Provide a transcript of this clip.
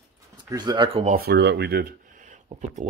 Here's the Echo muffler that we did. I'll put the